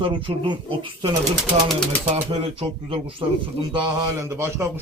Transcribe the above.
Uçurdum. 30 tane 40 tane mesafeli çok güzel kuşlar uçurdum. Daha halen de başka kuş.